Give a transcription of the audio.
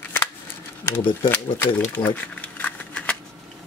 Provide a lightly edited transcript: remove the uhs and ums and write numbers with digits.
A little bit better what they look like.